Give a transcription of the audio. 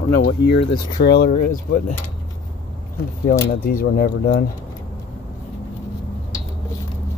Don't know what year this trailer is, but I have a feeling that these were never done.